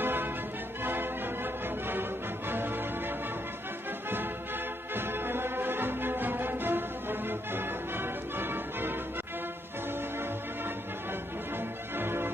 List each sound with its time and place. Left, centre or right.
0.0 s music: right
4.9 s music: right
11.5 s music: right